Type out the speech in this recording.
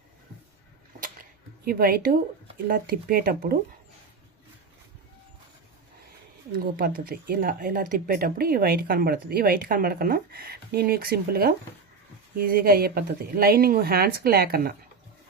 ఈ వైట్ ఇలా తిప్పేటప్పుడు ఇంకో పద్ధతి, ఇలా ఇలా తిప్పేటప్పుడు ఈ వైట్ కనబడుతుంది. ఈ వైట్ కనబడకన్నా నేను మీకు సింపుల్గా ఈజీగా అయ్యే పద్ధతి, లైనింగ్ హ్యాండ్స్కి లేకన్నా.